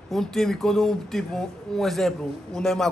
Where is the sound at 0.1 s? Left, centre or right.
Centre.